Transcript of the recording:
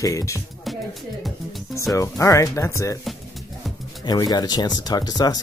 Cage. So, all right, that's it. And we got a chance to talk to Saskia.